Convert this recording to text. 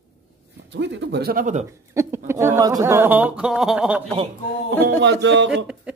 Cuit itu barusan apa tuh? Oh, Mas Joko. Oh, Mas Joko.